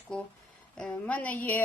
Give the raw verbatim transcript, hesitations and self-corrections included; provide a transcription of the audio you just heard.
У мене є.